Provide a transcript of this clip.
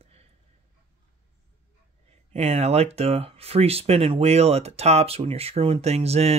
And I like the free spinning wheel at the top so when you're screwing things in,